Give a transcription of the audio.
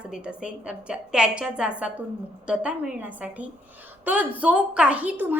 देत असेल, तर त्याच्या जाचातून मुक्तता मिळण्यासाठी तो जो काही तुम्हाला.